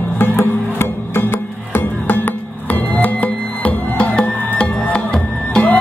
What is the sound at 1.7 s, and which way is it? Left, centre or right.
Music, left.